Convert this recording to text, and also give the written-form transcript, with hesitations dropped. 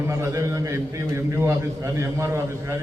ఉన్నారు. అదేవిధంగా MDO office కానీ, ఎంఆర్ఓ ఆఫీస్ కానీ.